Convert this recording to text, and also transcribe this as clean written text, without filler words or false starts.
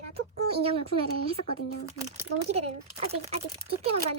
토꾸 인형을 구매를 했었거든요. 너무 기대돼요. 아직 뒤태만.